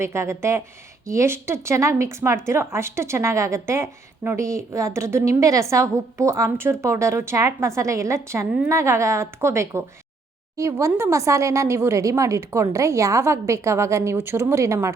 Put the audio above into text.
ಬೇಕಾಗುತ್ತೆ. ಎಷ್ಟು ಚೆನ್ನಾಗಿ ಮಿಕ್ಸ್ ಮಾಡ್ತೀರೋ ಅಷ್ಟು ಚೆನ್ನಾಗಾಗುತ್ತೆ. ನೋಡಿ, ಅದರದ್ದು ನಿಂಬೆ ರಸ, ಉಪ್ಪು, ಆಮ್ಚೂರ್ ಪೌಡರು, ಚಾಟ್ ಮಸಾಲೆ ಎಲ್ಲ ಚೆನ್ನಾಗಿ ಹತ್ಕೋಬೇಕು. ಈ ಒಂದು ಮಸಾಲೆನ ನೀವು ರೆಡಿ ಮಾಡಿ ಇಟ್ಕೊಂಡ್ರೆ ಯಾವಾಗ ಬೇಕಾವಾಗ ನೀವು ಚುರುಮುರಿನ.